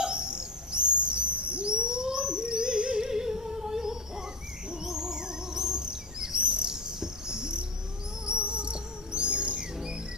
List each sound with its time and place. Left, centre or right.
0.0 s owl: right
4.8 s bird vocalization: centre
8.3 s music: right